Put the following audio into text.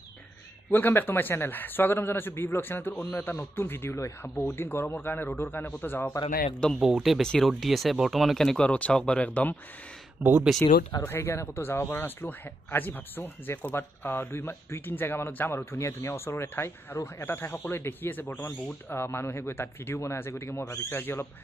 Welcome back to my channel. স্বাগতম জনাইছোঁ B blog চেনেলটোৰ অন্য এটা নতুন ভিডিঅ' লৈ। বহুত দিন গৰমৰ কাৰণে, ৰ'দৰ কাৰণে ক'তো যাব পৰা নাই। একদম বহুতেই বেছি ৰ'দ দি আছে বৰ্তমানো। কেনেকুৱা ৰ'দ চাওক বাৰু, একদম বহুত বেছি ৰ'দ আৰু সেইকাৰণে ক'তো যাব পৰা নাছিলোঁ। আজি ভাবছোঁ যে ক'ৰবাত দুই তিনি জেগামানত যাম আৰু ধুনীয়া ধুনীয়া ওচৰৰে ঠাই। আৰু এটা ঠাই সকলোৱে দেখি আছে, বৰ্তমান বহুত মানুহে গৈ তাত ভিডিঅ' বনাই আছে। গতিকে মই ভাবিছোঁ আজি অলপ।